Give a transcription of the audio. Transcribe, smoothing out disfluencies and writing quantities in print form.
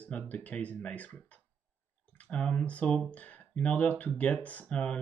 Not the case in MyScript. So in order to get